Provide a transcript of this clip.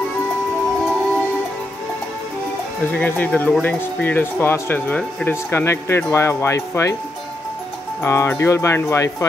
As you can see, the loading speed is fast as well. It is connected via Wi-Fi, dual band Wi-Fi.